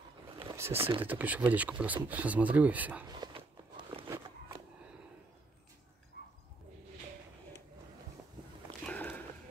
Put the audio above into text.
Все сыты, только еще водичку посмотрю и все.